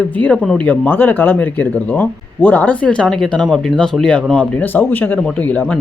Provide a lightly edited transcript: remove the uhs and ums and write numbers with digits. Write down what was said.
வீரப்பனுடைய மகளை களமிறக்கி இருக்கிறதும் ஒரு அரசியல் சாணக்கியத்தனம் அப்படின்னு தான் சொல்லி ஆகணும் அப்படின்னு சவுக்கு சங்கர் மட்டும் இல்லாமல்.